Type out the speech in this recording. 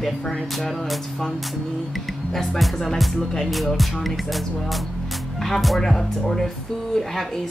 Their furniture. I don't know, it's fun to me. That's because I like to look at new electronics as well. I have OrderUp to order food. I have a